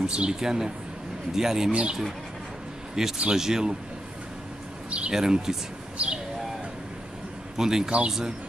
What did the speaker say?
Moçambicana, diariamente, este flagelo era notícia, pondo em causa.